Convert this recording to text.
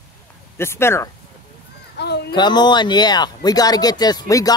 The spinner. Oh, no. Come on, yeah. We got to get this. We got.